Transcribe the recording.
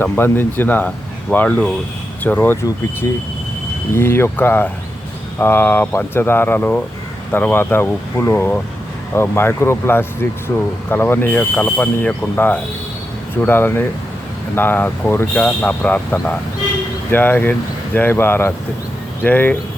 సంబంధించిన వాళ్ళు చొరవ చూపించి ఈ యొక్క పంచదారలో తర్వాత ఉప్పులో మైక్రోప్లాస్టిక్స్ కలపనీయకుండా చూడాలని నా కోరిక, నా ప్రార్థన. జై హింద్, జై భారత్, జై.